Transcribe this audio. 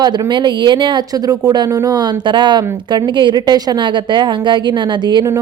ಅದ್ರ ಮೇಲೆ ಏನೇ ಹಚ್ಚಿದ್ರು ಕೂಡ ಒಂಥರ ಕಣ್ಣಿಗೆ ಇರಿಟೇಷನ್ ಆಗುತ್ತೆ. ಹಾಗಾಗಿ ನಾನು ಅದೇನು.